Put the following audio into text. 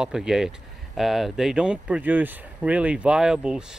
Propagate. They don't produce really viable